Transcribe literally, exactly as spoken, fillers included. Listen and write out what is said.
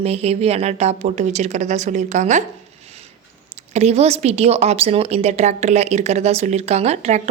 ஹெவியான டாப் போட்டு வச்சுருக்கிறதா சொல்லியிருக்காங்க. ரிவர்ஸ் பிடிஓ ஆப்ஷனும் இந்த டிராக்டரில் இருக்கிறதா சொல்லியிருக்காங்க. டிராக்டர்.